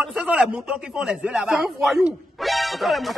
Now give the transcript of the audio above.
Ce sont les moutons qui font les œufs là-bas. C'est un voyou. Ce sont les moutons.